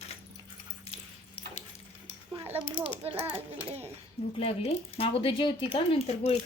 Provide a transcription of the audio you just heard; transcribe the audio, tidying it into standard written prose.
मला भूक लागली. भूक लागली? मग अगोदर जेवती का नंतर गोळी?